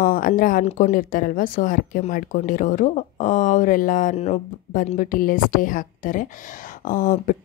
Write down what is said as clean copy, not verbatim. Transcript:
ಅಂದರೆ ಅಂದ್ಕೊಂಡಿರ್ತಾರಲ್ವ, ಸೊ ಹರಕೆ ಮಾಡ್ಕೊಂಡಿರೋರು ಅವರೆಲ್ಲ ಬಂದ್ಬಿಟ್ಟು ಇಲ್ಲೇ ಸ್ಟೇ ಹಾಕ್ತಾರೆ. ಬಟ್.